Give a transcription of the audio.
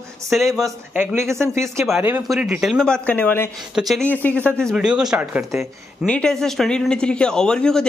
Syllabus, application fees के बारे में पूरी डिटेल में बात करने वाले हैं। तो चलिए इसी के साथ इस वीडियो को स्टार्ट करते हैं। नीट SS 2023 के ओवरव्यू को।